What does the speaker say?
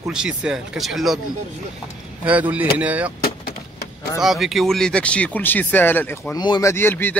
كلشي ساهل، كتحلوا هادو اللي هنايا صافي كيولي داكشي كلشي ساهل الاخوان. المهم هذه هي البداية.